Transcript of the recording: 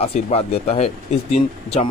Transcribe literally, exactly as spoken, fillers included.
आशीर्वाद लेता है। इस दिन जमा।